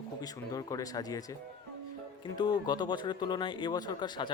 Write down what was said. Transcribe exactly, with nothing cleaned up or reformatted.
খুবই সুন্দর করে সাজিয়েছে, কিন্তু গত বছরের তুলনায় এবছরকার সাজা।